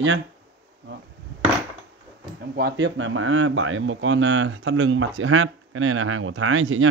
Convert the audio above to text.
Nhá. Đó. Em qua tiếp là mã 7, một con thắt lưng mặt chữ H. Cái này là hàng của Thái anh chị nhá.